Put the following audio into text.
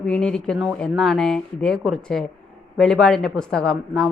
വീണിരിക്കുന്നു എന്നാണ് ഇതേക്കുറിച്ച് വെളിപാടിന്റെ പുസ്തകം നാം.